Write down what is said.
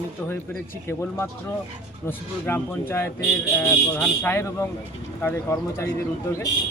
হয়ে পেরেছি কেবলমাত্র নসিপুর গ্রাম পঞ্চায়েতের প্রধান সাহেব এবং তাদের কর্মচারীদের উদ্যোগে।